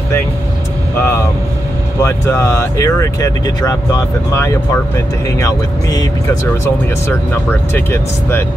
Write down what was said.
Thing. But Eric had to get dropped off at my apartment to hang out with me because there was only a certain number of tickets that